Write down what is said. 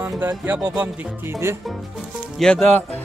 Anda ya babam diktiydi ya da.